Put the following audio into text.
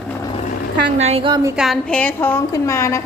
ข้างในก็มีการแพ้ท้องขึ้นมานะคะ